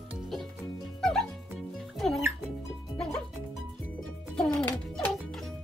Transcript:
Come here, Mortimer. Mortimer, come here. Come here, Mortimer. Come here, Morty.